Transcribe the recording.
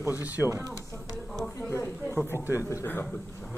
Position. Profiter.